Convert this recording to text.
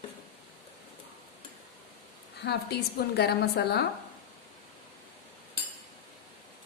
Half teaspoon garam masala.